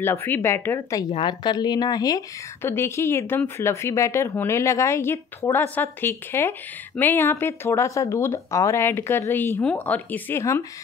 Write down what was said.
Fluffy batter तैयार कर लेना है। तो देखिए ये एकदम फ्लफ़ी बैटर होने लगा है। ये थोड़ा सा थिक है, मैं यहाँ पे थोड़ा सा दूध और ऐड कर रही हूँ और इसे हम